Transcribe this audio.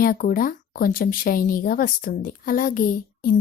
కూడా కొంచెం షైనీగా వస్తుంది. అలాగే.